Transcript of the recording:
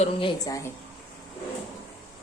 करून घ्यायचं आहे.